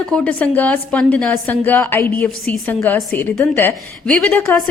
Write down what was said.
ಕೋಟ ಸಂಘ, ಸ್ಪಂದನ ಸಂಘ, ಐಡಿಎಫ್ಸಿ ಸಂಘ ಸೇರಿದಂತೆ ವಿವಿಧ ಖಾಸಗಿ.